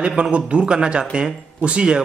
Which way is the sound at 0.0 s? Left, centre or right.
Centre.